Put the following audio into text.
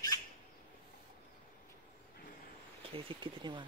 개새끼들이 많아.